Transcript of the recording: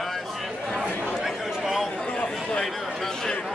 Hey, Coach Ball. How you doing?